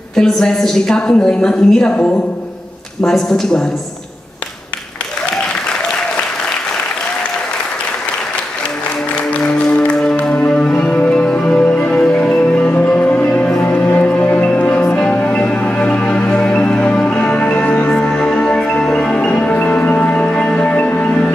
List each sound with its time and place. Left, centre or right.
0.1 s a woman's voice: centre
9.1 s music: centre